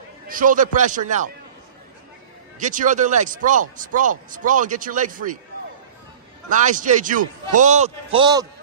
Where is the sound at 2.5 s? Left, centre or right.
Right.